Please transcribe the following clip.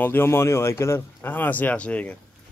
Molni yomoni yo'q akalar, hammasi yaxshi ekan.